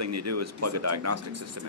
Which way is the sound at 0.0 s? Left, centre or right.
Right.